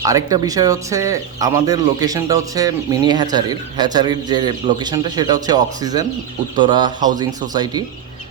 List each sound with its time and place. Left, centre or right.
0.0 s speech: centre